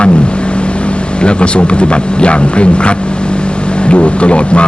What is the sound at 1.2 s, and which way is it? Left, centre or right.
Speech, left.